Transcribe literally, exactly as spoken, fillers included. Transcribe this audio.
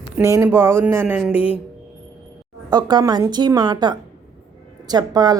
నేను బాగున్నానండి. ఒక మంచి మాట చెప్పాలి.